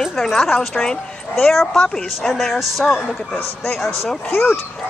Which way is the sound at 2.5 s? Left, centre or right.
Centre.